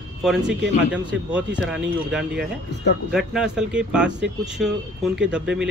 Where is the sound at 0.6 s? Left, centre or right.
Right.